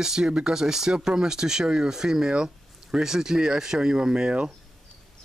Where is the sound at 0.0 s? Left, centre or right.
Centre.